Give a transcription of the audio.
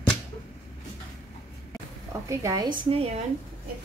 Okay guys, ngayon, ito.